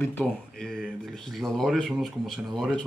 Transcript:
De legisladores, unos como senadores,